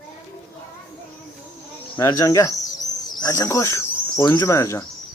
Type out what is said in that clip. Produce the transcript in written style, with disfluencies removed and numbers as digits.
Mercan gel. Mercan koş. Oyuncu Mercan.